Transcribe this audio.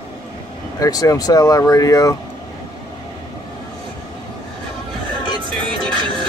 XM satellite radio.